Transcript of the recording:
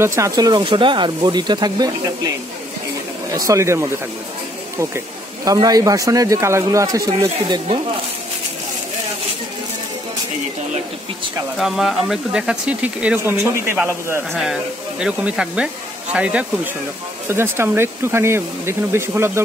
হচ্ছে আঁচলের অংশটা, আর বডিটা থাকবে সলিডের মধ্যে থাকবে। ওকে, তো আমরা এই ভার্সনের যে কালারগুলো আছে সেগুলো একটু দেখবো। এই এটা হলো একটা পিচ কালার। তো আমরা একটু দেখাচ্ছি, ঠিক এরকমই ছবিতে ভালো বোঝা যাচ্ছে। হ্যাঁ, এরকমই থাকবে শাড়িটা, খুবই সুন্দর। তো জাস্ট আমরা একটুখানি দেখে বেশি খোলার দরকার।